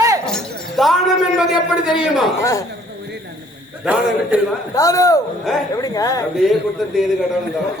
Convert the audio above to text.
தானம் என்பது எப்படி தெரியுமா? தானம் எப்படி தெரியுமா? தானம் எப்படிங்க? அப்படியே கொடுத்துட்டு எது கேட்டாலும் தானம்.